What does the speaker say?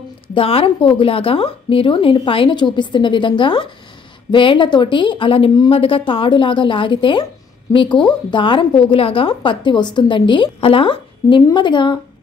దారం పోగులాగా మీరు నేను పైన చూపిస్తున్న విధంగా వేళ్లతోటి అలా నెమ్మదిగా తాడులాగా లాగితే మీకు దారం పోగులాగా పత్తి వస్తుందండి. అలా నెమ్మదిగా.